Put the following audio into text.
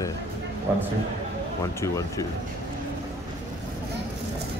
There. 1 2. 1 2 1 2.